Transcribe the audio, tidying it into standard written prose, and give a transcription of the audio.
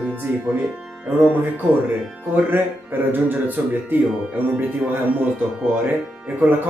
Zipoli è un uomo che corre, corre per raggiungere il suo obiettivo, è un obiettivo che ha molto a cuore e con la